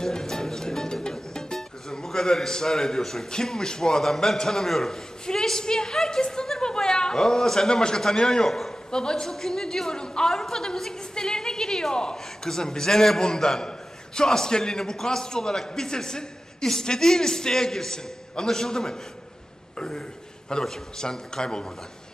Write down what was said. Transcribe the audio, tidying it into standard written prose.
Kızım bu kadar ısrar ediyorsun. Kimmiş bu adam, ben tanımıyorum. Fresh B herkes tanır baba ya. Aa, senden başka tanıyan yok. Baba çok ünlü diyorum. Avrupa'da müzik listelerine giriyor. Kızım bize ne bundan? Şu askerliğini vukuatsız olarak bitirsin, istediği listeye girsin. Anlaşıldı mı? Hadi bakayım sen kaybol buradan.